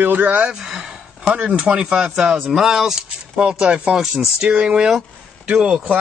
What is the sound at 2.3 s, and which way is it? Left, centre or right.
Speech, centre.